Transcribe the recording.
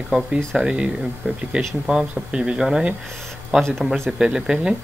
Copy, सारी application form सब कुछ भिजवाना है 5 सितंबर से पहले पहले।